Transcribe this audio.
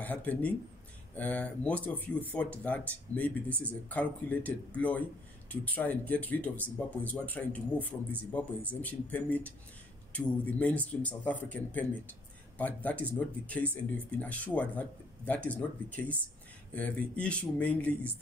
Happening. Most of you thought that maybe this is a calculated ploy to try and get rid of Zimbabweans who are trying to move from the Zimbabwe exemption permit to the mainstream South African permit. But that is not the case, and we've been assured that that is not the case. The issue mainly is